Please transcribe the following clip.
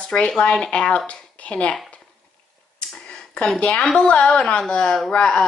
Straight line out, connect. Come down below and on the